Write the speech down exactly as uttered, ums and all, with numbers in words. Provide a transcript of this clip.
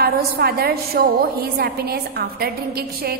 Charu's father show his happiness after drinking shake?